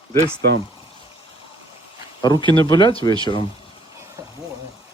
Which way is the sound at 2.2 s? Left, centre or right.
Centre.